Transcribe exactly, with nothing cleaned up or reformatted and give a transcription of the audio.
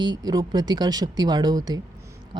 रोगप्रतिकारशक्ती वाढवते.